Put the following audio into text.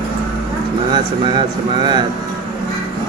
Semangat, semangat, semangat.